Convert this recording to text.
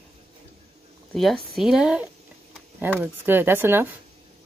Do y'all see that? That looks good. That's enough?